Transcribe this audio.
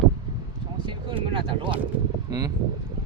2 เซนครึ่งมันน่าจะรอด